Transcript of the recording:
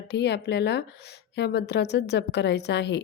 आपल्याला ह्या मंत्राचा जप करायचा आहे.